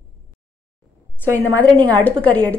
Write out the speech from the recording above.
so இந்த மாதிரி நீங்கள் அடுப்பு கறி எடுத்து